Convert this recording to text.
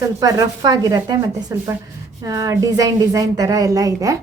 ಸ್ವಲ್ಪ ರಫ್ ಆಗಿರುತ್ತೆ ಮತ್ತು ಸ್ವಲ್ಪ ಡಿಸೈನ್ ಡಿಸೈನ್ ಥರ ಎಲ್ಲ ಇದೆ.